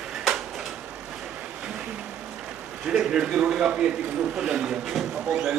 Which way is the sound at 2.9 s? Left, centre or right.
Centre.